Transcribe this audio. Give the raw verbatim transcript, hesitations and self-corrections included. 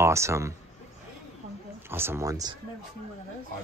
Awesome. Awesome ones.